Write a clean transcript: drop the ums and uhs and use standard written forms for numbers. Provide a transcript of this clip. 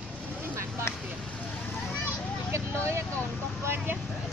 នេះមិនបត់ទៀតគិតលុយកូនកុំវែក។